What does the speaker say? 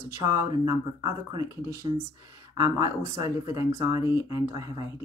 A child, and a number of other chronic conditions. I also live with anxiety and I have